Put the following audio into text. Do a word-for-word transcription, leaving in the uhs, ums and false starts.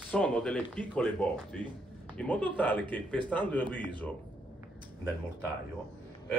Sono delle piccole botti in modo tale che pestando il riso nel mortaio.